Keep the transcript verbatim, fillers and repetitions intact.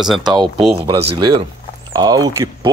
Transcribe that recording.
Apresentar ao povo brasileiro algo que